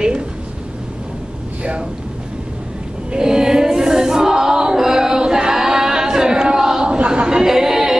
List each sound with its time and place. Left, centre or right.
1.6 s speech: right
3.1 s choir: centre
7.1 s a capella: right